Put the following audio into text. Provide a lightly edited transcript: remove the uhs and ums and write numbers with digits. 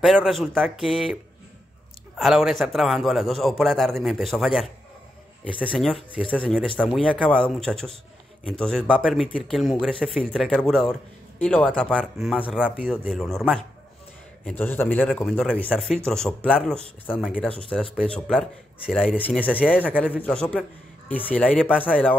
Pero resulta que a la hora de estar trabajando a las 2 o por la tarde me empezó a fallar. Este señor, si este señor está muy acabado, muchachos, entonces va a permitir que el mugre se filtre al carburador y lo va a tapar más rápido de lo normal. Entonces también les recomiendo revisar filtros, soplarlos. Estas mangueras ustedes las pueden soplar si el aire, sin necesidad de sacar el filtro, soplan. Y si el aire pasa de lado